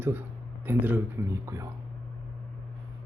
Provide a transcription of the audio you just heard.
또 덴드로비움이 있고요.